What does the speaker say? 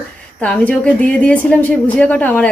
তা আমি যে ওকে দিয়ে দিয়েছিলাম সেই ভুজিয়া কটা আমার।